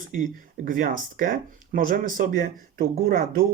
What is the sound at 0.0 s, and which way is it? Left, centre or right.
Speech, right.